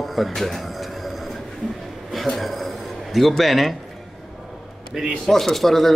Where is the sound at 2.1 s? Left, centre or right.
Centre.